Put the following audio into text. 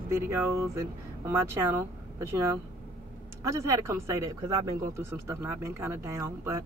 Videos and on my channel. But you know, I just had to come say that because I've been going through some stuff and I've been kind of down. But